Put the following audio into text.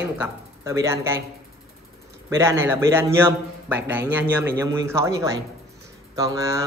Một cặp pedal can. Pedal này là pedal nhôm bạc đạn nha, nhôm này nhôm nguyên khối nha các bạn. Còn.